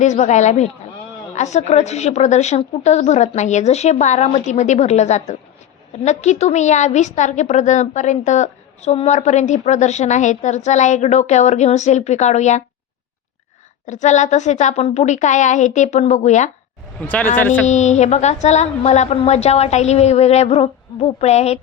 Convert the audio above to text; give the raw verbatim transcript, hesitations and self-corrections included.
बघायला भेटतात. असं कृषी प्रदर्शन कुठंच भरत नाही आहे जसे बारामतीमध्ये भरलं जातं. तर नक्की तुम्ही या वीस तारखेपर्यंत, सोमवारपर्यंत हे प्रदर्शन आहे. तर चला, एक डोक्यावर घेऊन सेल्फी काढूया. तर चला, तसेच आपण पुढे काय आहे ते पण बघूया. चालेल चालेल. आणि हे बघा, चला, मला पण मजा वाटायली. वेगवेगळ्या भो भोपळ्या आहेत.